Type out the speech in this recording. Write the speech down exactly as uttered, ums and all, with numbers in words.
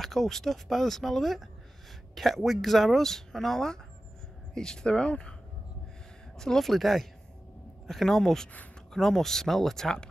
Tobacco stuff by the smell of it. Ketwigs arrows and all that. Each to their own. It's a lovely day. I can almost, I can almost smell the tap.